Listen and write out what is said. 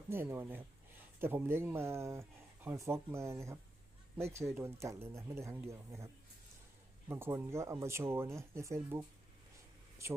แน่นอนนะครับ แต่ผมเลี้ยงมา horned frog มานะครับ ไม่เคยโดนกัดเลยนะไม่ได้ครั้งเดียวนะครับ บางคนก็เอามาโชว์นะใน Facebook.